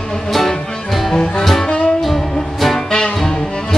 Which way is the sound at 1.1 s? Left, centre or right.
Left.